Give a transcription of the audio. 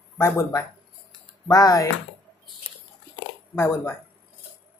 Bye बोल, bye bye bye बोल, bye.